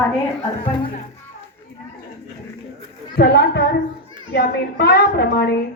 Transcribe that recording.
अर्पण. चला तर या मेंढपाळाप्रमाणे.